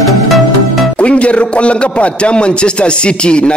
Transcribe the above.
Ƙungiyar ƙwallon ƙafa ta Manchester City na